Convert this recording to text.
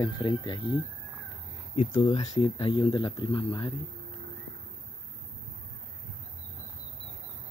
Enfrente allí. Y todo así, ahí donde la prima Mari.